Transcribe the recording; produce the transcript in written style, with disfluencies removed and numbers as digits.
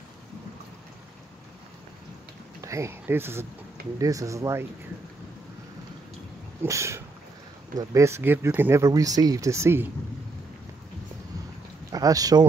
Dang, this is like the best gift you can ever receive to see. I sure.